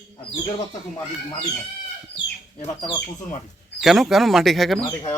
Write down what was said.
আর দুধের বাচ্চা খুব মাটি মাটি খায়, এই বাচ্চাগুলো প্রচুর মাটি। কেন কেন মাটি খায় কেন? মাটি খায়।